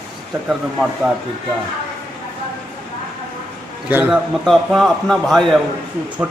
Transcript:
चक्कर में मारता है पीटता है। क्या? मतलब अपना अपना भाई है वो छोटा।